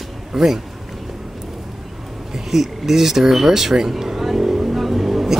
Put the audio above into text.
Ring. This is the reverse ring.